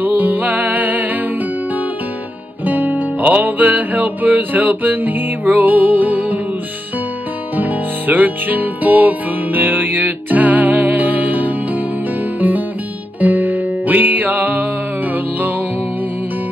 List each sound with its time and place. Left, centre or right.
0.0 s music: right
2.6 s music: right
7.5 s music: right